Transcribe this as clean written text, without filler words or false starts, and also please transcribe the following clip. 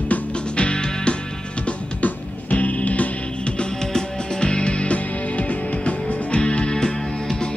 (no speech)